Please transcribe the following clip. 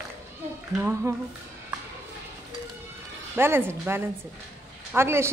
No. Balance it, balance it. ಆಗಲೇ.